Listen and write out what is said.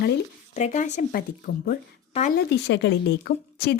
പ്രകാശം പതിക്കുമ്പോൾ പല ദിശകളിലേക്കും.